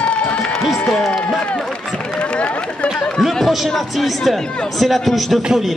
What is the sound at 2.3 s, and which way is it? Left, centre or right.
Chatter, left.